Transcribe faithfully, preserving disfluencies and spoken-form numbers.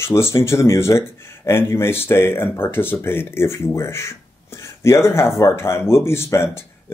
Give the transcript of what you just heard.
Listening to the music, and you may stay and participate if you wish. The other half of our time will be spent